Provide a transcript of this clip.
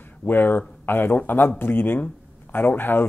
where I'm not bleeding, I don't have